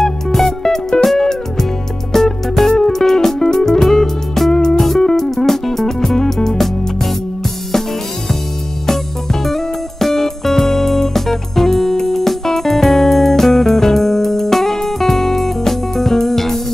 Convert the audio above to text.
(no speech)